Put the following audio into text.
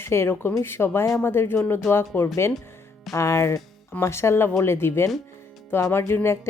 এরকমই সবাই আমাদের জন্য দোয়া করবেন আর মাশাআল্লাহ বলে দিবেন। তো আমার জন্য একটা।